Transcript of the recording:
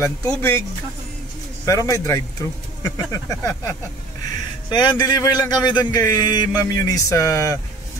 Walang tubig. Pero may drive-thru. So ayan, deliver lang kami doon kay Ma'am Eunice sa